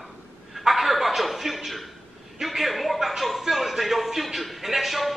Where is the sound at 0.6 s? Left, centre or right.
Centre.